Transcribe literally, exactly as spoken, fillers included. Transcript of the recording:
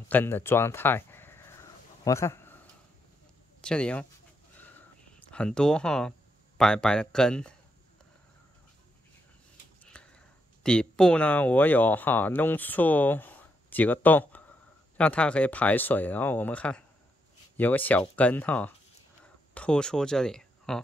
根的状态。我看这里哦，很多哈白白的根。底部呢，我有哈弄出几个洞，让它可以排水。然后我们看有个小根哈，突出这里。